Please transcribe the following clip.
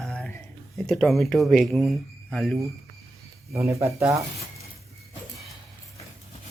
আর এই তো টমেটো, বেগুন, আলু, ধনেপাতা।